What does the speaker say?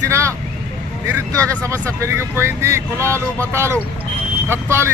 నిరుద్యోగ సమస్య పెరిగిపోయింది. కులాలు, మతాలు, తత్వాలు.